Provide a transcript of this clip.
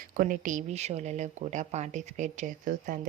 కొన్ని టీవీ షోలలో కూడా పార్టిసిపేట్ చేస్తూ సందడి.